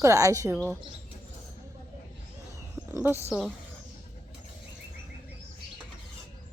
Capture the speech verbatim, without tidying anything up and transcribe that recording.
করে আইস হইব, বুঝছো?